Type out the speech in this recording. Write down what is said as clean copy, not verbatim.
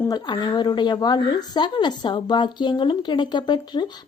உங்கள் அனைவருடைய வாழ்வில் சகல சௌபாக்கியங்களும் கிடைக்க பெற்று.